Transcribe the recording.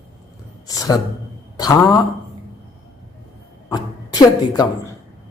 ശ്രദ്ധ അത്യധികം.